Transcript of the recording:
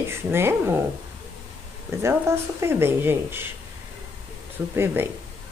Né, amor? Mas ela tá super bem, gente. Super bem.